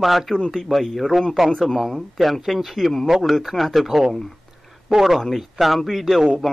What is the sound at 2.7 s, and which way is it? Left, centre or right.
Speech, centre.